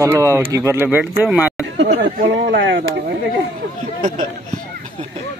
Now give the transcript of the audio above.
अब किपरले भेट्थ्यो। पोलमा लागेको त।